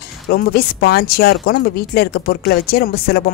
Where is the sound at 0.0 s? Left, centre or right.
Left.